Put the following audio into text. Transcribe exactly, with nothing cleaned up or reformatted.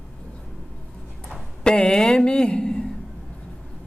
P M.